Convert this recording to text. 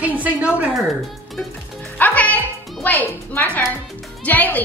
Can't say no to her. Okay, wait, my turn. Jaylee.